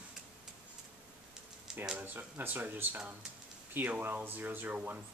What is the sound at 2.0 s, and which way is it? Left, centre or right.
Speech, right.